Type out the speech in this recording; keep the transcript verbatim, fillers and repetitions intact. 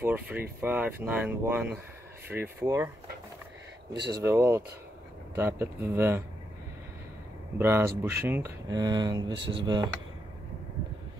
Four three five nine one three four. This is the old tappet with the brass bushing, and this is the